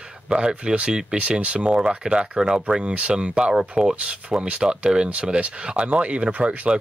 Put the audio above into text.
But hopefully you'll be seeing some more of AkkaDakka, and I'll bring some battle reports for when we start doing some of this. I might even approach the local